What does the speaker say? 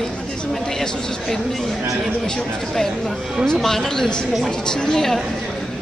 Og det er simpelthen det, jeg synes er spændende i innovationsdebatten, og som er anderledes end nogle af de tidligere.